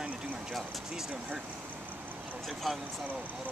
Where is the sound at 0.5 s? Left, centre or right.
Centre.